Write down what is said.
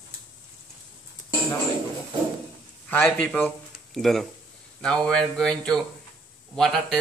Hi people. Now we are going to water test.